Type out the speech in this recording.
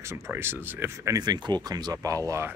Some prices. If anything cool comes up, I'll